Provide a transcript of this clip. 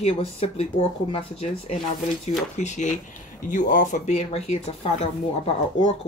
Here with Simply Oracle Messages, and I really do appreciate you all for being right here to find out more about our oracle.